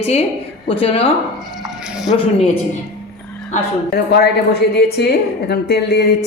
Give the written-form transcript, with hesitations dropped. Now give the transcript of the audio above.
কুচনো রসুন নিয়েছি। আসুন, কড়াইটা বসিয়ে দিয়েছি, এখন তেল দিয়ে দিচ্ছি।